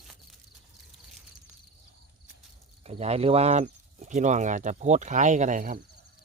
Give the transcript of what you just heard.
ขยายหรือว่าพี่น้องอาจจะโพสต์ขายก็ได้ครับ